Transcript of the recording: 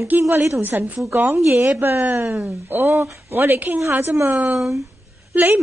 見過你同神父講嘢噃。哦，我哋傾下啫嘛。你。